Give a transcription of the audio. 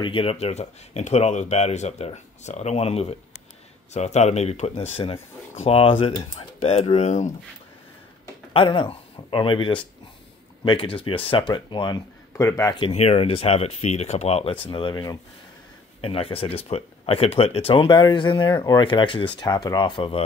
To get it up there and put all those batteries up there. So I don't want to move it. So I thought of maybe putting this in a closet in my bedroom. I don't know. Or maybe just make it just be a separate one, put it back in here and just have it feed a couple outlets in the living room. And like I said, just I could put its own batteries in there, or I could actually just tap it off of